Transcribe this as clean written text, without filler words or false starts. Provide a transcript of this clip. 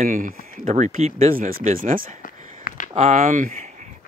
In the repeat business.